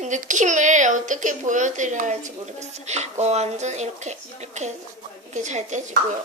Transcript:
느낌을 어떻게 보여드려야 할지 모르겠어요. 이거 완전 이렇게 잘 떼지고요.